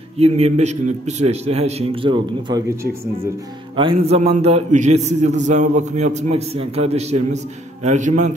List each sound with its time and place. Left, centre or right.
0.2 s a man's voice: right